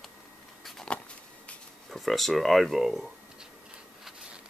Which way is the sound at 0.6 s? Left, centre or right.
Centre.